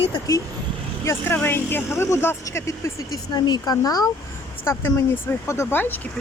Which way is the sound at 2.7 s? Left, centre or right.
Left.